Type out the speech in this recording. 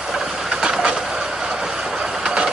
(no speech)